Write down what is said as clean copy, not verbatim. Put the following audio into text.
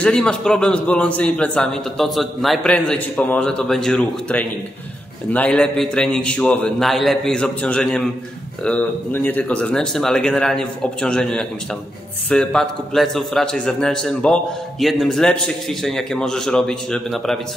Jeżeli masz problem z bolącymi plecami, to to, co najprędzej Ci pomoże, to będzie ruch, trening. Najlepiej trening siłowy, najlepiej z obciążeniem, no nie tylko zewnętrznym, ale generalnie w obciążeniu jakimś tam. W przypadku pleców raczej zewnętrznym, bo jednym z lepszych ćwiczeń, jakie możesz robić, żeby naprawić